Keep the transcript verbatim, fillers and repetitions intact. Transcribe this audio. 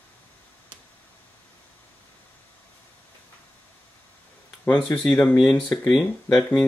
Once you see the main screen, that means